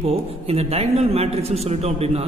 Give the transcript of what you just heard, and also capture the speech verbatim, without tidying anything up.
இப்போ இந்த டயகனல் மேட்ரிக்ஸ்னு சொல்லிட்டோம் அப்படின்னா.